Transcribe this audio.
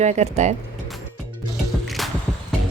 करतायत.